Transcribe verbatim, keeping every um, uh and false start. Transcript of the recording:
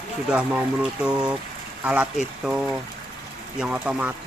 Sudah mau menutup alat itu yang otomatis.